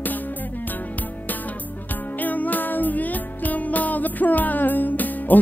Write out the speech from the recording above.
Am I the victim of a crime?